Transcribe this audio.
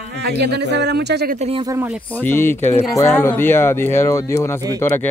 Aquí es donde estaba la muchacha que tenía enfermo al esposo. Sí, que después a los días dijo una suscriptora que